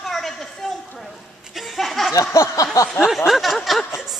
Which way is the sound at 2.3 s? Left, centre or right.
Left.